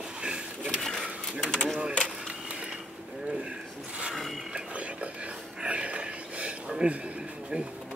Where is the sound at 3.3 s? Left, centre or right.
Right.